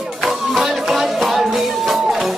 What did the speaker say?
Meine Katharina.